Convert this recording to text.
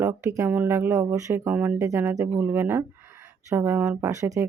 ব্লগটি কেমন লাগলো অবশ্যই কমেন্টে জানাতে ভুলবে না। সবাই আমার পাশে থেকে।